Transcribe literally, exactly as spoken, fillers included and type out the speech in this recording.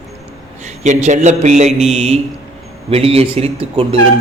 என் செல்ல பிள்ளை, நீ வெளியே சிரித்து கொண்டு.